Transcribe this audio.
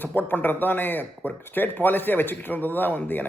Support பண்ணுறது தானே ஒரு ஸ்டேட் பாலிசியாக வச்சுக்கிட்டு இருந்தது தான் வந்து எனக்கு.